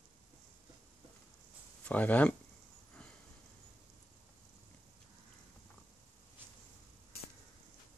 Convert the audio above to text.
5 amp.